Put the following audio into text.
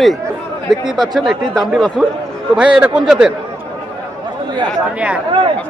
দেখতেই পাচ্ছেন একটি দামড়ি বাছুর। তো ভাই, এটা কোন জাতের?